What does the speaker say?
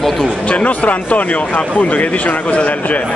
C'è il nostro Antonio appunto che dice una cosa del genere.